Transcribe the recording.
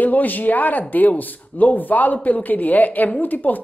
Elogiar a Deus, louvá-lo pelo que ele é, é muito importante.